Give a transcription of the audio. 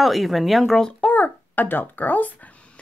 Even young girls or adult girls.